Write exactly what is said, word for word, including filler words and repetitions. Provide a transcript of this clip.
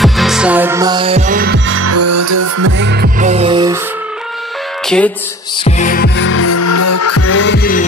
Inside my own world of make-believe, kids screaming in the cradle.